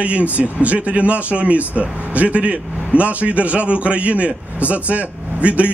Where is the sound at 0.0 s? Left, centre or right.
Right.